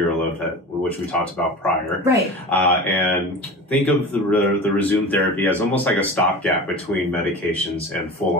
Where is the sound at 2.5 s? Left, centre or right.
Centre.